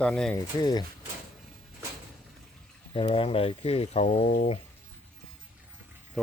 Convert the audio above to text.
ตอนนี้คือ เป็นแรงใดคือเขา